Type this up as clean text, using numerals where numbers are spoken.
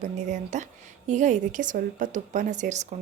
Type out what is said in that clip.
ಬಂದಿದೆ ಅಂತ. ಈಗ ಇದಕ್ಕೆ ಸ್ವಲ್ಪ ತುಪ್ಪನ ಸೇರಿಸ್ಕೊಂಡು.